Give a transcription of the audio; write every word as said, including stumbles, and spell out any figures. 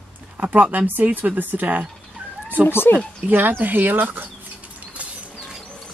I brought them seeds with us today. So put the, yeah, they're here, look.